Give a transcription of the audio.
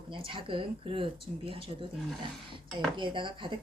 그냥 작은 그릇 준비하셔도 됩니다. 자, 여기에다가 가득.